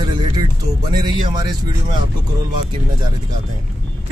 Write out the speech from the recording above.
Related. तो बने रहिए हमारे इस वीडियो में, आपको करोल बाग के भी नज़ारे दिखाते हैं।